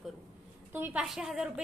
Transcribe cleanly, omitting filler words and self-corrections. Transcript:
करू. तुम्ही 500-1000 रुपये.